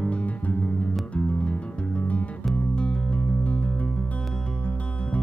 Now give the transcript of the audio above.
(no speech)